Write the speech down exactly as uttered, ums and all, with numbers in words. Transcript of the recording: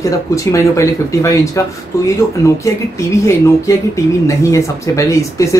किया था कुछ ही महीनों पहले पचपन इंच का। तो ये जो नोकिया की टीवी है, नोकिया की टीवी नहीं है। सबसे पहले इस पे से।